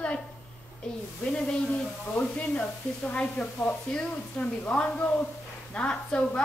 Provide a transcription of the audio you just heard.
Like a renovated version of Thessalhydra Part 2. It's gonna be longer, not so